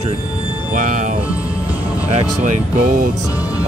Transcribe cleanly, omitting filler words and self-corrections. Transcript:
Wow. Excellent. Golds.